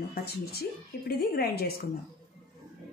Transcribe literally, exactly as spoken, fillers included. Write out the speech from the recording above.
పచ్చిమిర్చి. ఇప్పుడు ఇది గ్రైండ్ చేసుకుందాం.